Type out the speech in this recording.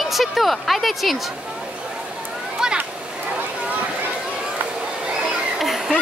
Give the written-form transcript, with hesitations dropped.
Și tu, hai de 5. Una.